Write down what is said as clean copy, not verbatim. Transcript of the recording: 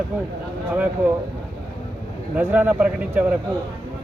ఆమెకు నజరానా ప్రకటించే వరకు.